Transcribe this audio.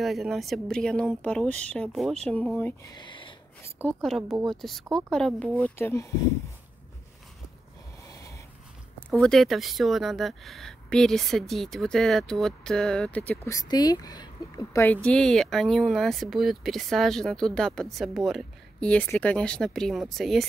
Она вся бурьяном поросшая, боже мой. Сколько работы, сколько работы. Вот это все надо пересадить. Вот эти кусты, по идее, они у нас будут пересажены туда под забор. Если, конечно, примутся. Если